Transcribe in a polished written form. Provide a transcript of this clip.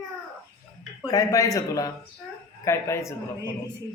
काय पाहिजे तुला? काय पाहिजे तुला फोनवर?